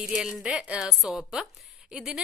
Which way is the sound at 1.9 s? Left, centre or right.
Centre.